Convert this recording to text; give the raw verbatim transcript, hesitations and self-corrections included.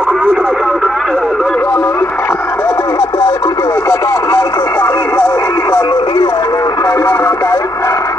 Bonne journée. Écoutez, quatorze Mike Charlie zéro six mobile, le.